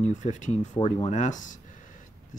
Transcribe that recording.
U1541S.